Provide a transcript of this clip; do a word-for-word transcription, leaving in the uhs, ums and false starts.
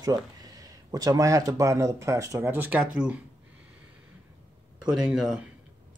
Plastruct, which I might have to buy another Plastruct. I just got through putting the